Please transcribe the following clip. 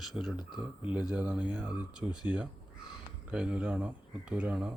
തൃശ്ശൂരെടുത്ത് village ഏതാണെങ്കിൽ അത് choose ചെയ്യുക. കൈനൂരാണോ പുത്തൂരാണോ.